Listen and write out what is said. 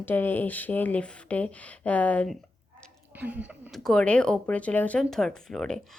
এসে লিফটে করে ওপরে চলে গেছিলাম থার্ড ফ্লোরে।